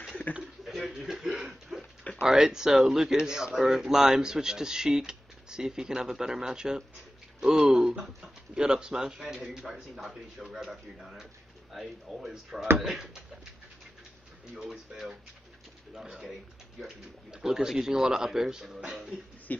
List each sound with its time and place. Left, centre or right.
0.3 s speech: left
0.8 s a sound: centre
2.2 s speech: centre
14.5 s speech: centre